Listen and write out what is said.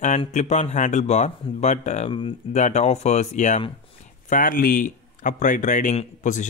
And clip-on handlebar, but that offers a fairly upright riding position.